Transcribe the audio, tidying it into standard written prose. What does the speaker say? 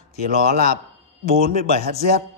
Thì nó là 47Hz.